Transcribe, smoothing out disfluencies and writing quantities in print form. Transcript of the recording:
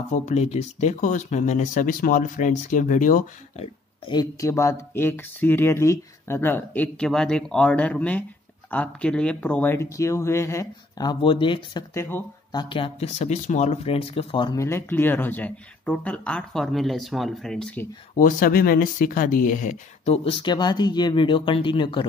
वो प्लेलिस्ट देखो, उसमें मैंने सभी स्मॉल फ्रेंड्स के वीडियो एक के बाद एक सीरियली, मतलब एक के बाद एक ऑर्डर में आपके लिए प्रोवाइड किए हुए हैं। आप वो देख सकते हो ताकि आपके सभी स्मॉल फ्रेंड्स के फॉर्मूले क्लियर हो जाए। टोटल 8 फॉर्मूले स्मॉल फ्रेंड्स के, वो सभी मैंने सिखा दिए हैं। तो उसके बाद ही ये वीडियो कंटिन्यू करो।